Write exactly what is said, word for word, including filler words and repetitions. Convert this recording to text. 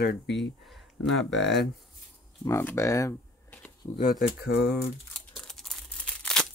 V. Not bad. Not bad. We got the code.